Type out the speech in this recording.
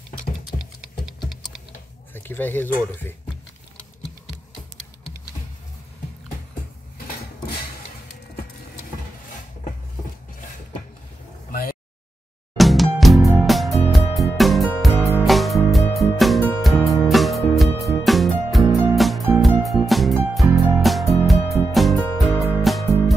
Isso aqui vai resolver.